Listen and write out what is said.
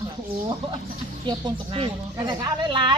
โอ้ เจียวปนกับปูเนาะ ก็แต่เขาเอาหลา